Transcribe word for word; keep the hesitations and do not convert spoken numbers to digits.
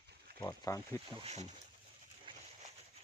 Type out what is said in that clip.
ปลอดสารพิษนะครับผม